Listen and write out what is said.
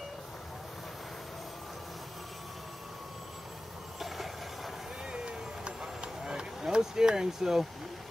No steering, so.